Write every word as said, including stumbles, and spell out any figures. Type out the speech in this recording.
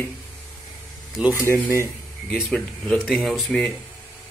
Low flame में gas पर रखते हैं और उसमें।